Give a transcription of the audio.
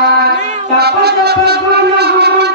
तप जप गुण।